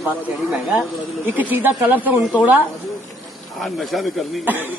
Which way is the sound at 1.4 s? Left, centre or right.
Right.